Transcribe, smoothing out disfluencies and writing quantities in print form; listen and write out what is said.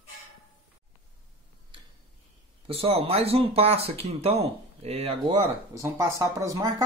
Pessoal, mais um passo aqui então. Agora nós vamos passar para as marcações.